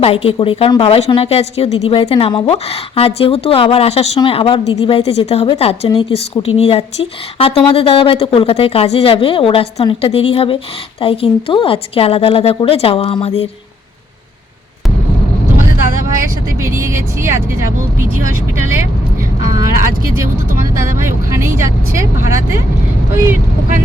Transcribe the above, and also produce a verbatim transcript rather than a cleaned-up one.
বাইকে করে, কারণ বাবাই সোনাকে আজকেও দিদি বাড়িতে নামাবো। আর যেহেতু আবার আসার সময় আবার দিদি বাড়িতে যেতে হবে, তার জন্যই স্কুটি নিয়ে যাচ্ছি। আর তোমাদের দাদাভাই তো কলকাতায় কাজে যাবে, ওর আসতে অনেকটা দেরি হবে, তাই কিন্তু আজকে আলাদা আলাদা করে যাওয়া আমাদের। তোমাদের দাদা ভাইয়ের সাথে বেরিয়ে গেছি, আজকে যাব পিজি হসপিটালে। আর আজকে যেহেতু তোমাদের দাদাভাই ওখানেই যাচ্ছে ভাড়াতে, ওই ওখান।